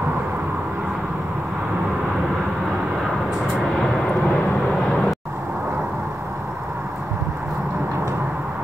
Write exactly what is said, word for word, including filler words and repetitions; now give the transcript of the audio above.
(no speech)